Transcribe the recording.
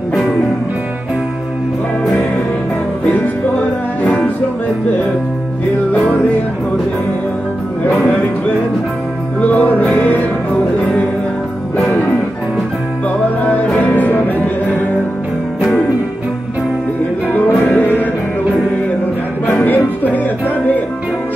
Finns bara en som är död till Loreen Loreen. Ja, här ikväll Loreen Loreen. Bara en som är död till Loreen Loreen. Och det hade varit hemskt att heta det.